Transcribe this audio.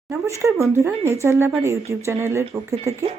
নমস্কার বন্ধুরা, নেচার লাভার ইউটিউব চ্যানেলের পক্ষ থেকে।